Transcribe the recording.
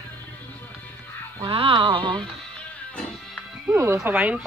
Wow. Ooh, Hawaiian.